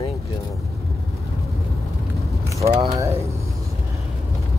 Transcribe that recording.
Drink and fries.